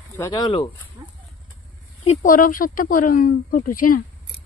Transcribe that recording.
ଛୁଆ କେନ ଲୋ? ଏ ପରବ ସପ୍ତାହ ପର ଫୁଟୁଛି ନା।